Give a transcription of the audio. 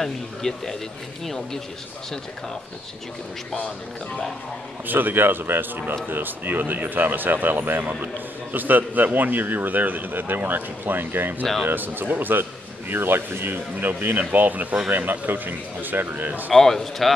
You get that, it gives you a sense of confidence that you can respond and come back. I'm sure the guys have asked you about this, you and your time at South Alabama, but just that one year you were there, that they weren't actually playing games, I guess. And so what was that year like for you, being involved in the program, not coaching on Saturdays? Oh, it was tough.